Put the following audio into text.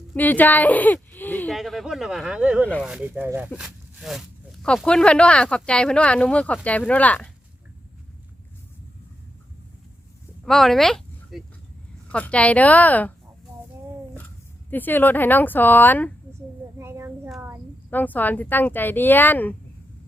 ดีใจ ดีใจก็ไปพุ่นแล้วว่ะหาเอ้ยพุ่นแล้วว่ะดีใจกัน ขอบคุณเพิ่นด้วยอ่ะขอบใจเพิ่นด้วยอ่ะนุ่มมือขอบใจเพิ่นด้วยล่ะเว้าได้ไหมขอบใจเด้อ ขอบใจเด้อ ที่ชื่อรถให้น้องสอน ที่ชื่อรถให้น้องชอน น้องสอนที่ตั้งใจเรียน